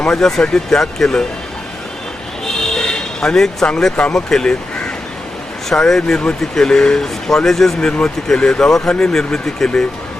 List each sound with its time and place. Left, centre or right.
0.0 s speech: centre
2.6 s a sound: centre
3.9 s speech: left
4.3 s speech: centre
5.6 s speech: centre
7.8 s speech: centre